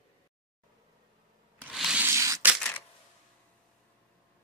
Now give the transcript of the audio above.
(no speech)